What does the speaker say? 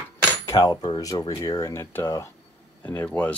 calipers over here, and it was.